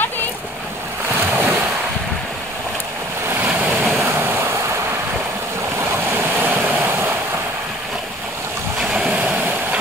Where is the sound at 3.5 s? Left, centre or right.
Right.